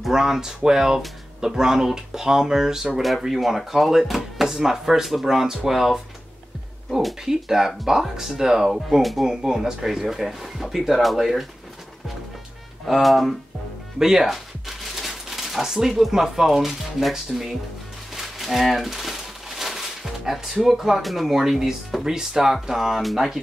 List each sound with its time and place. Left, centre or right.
0.1 s speech: centre
3.0 s speech: centre
7.2 s speech: centre
9.2 s speech: centre
12.8 s speech: centre
13.9 s a sound: centre
16.0 s speech: centre